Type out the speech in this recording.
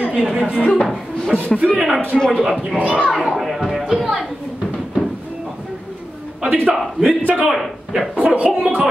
失礼なキモいとかキモい。あ、できた。めっちゃ可愛い。いや、これほんま可愛い。